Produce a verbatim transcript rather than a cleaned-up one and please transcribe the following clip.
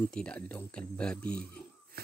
Tidak didongkel babi.